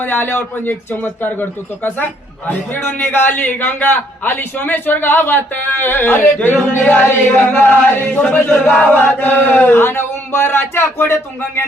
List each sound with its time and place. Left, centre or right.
0.0 s a man's voice: left
9.0 s chant: left